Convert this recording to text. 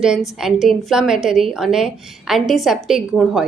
Anti inflammatory અને antiseptic ગુણ હોય.